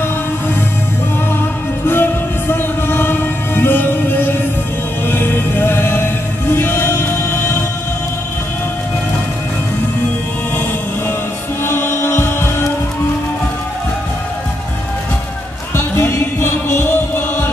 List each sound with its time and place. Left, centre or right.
1.9 s music: left
11.6 s chant: left
15.7 s music: left